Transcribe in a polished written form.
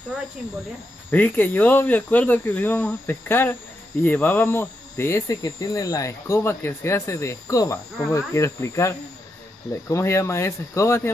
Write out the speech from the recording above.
Toda chimboleada. Sí, que yo me acuerdo que íbamos a pescar y llevábamos de ese que tiene la escoba que se hace de escoba. ¿Cómo quiero explicar? ¿Cómo se llama esa escoba, tía?